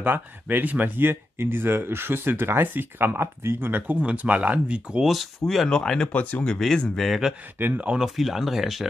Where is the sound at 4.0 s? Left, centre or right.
Right.